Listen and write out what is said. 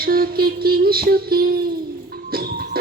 শোকে কিংশুকে।